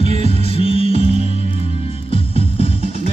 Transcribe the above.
겠지.